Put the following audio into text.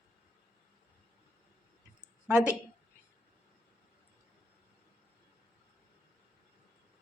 മതി.